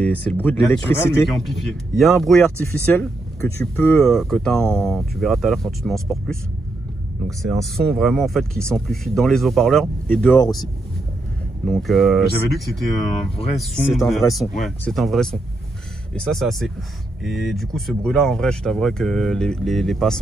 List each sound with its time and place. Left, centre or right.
0.0 s speech: centre
7.7 s speech: centre
12.9 s speech: centre
13.6 s speech: centre